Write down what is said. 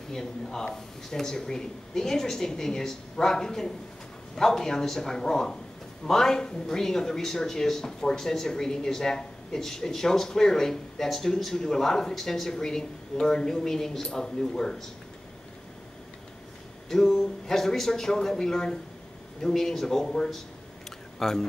In extensive reading. The interesting thing is, Rob, you can help me on this if I'm wrong. My reading of the research is, for extensive reading, is that it shows clearly that students who do a lot of extensive reading learn new meanings of new words. Has the research shown that we learn new meanings of old words? I'm